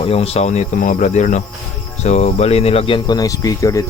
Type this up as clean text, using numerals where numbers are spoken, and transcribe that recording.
Yung sound nito mga brother, no. So bali nilagyan ko ng speaker dito.